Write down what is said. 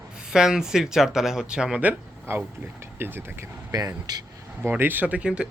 ফ্যান্সির চারতলায় হচ্ছে আমাদের আউটলেট। এই যে দেখেন প্যান্ট বডির সাথে কিন্তু।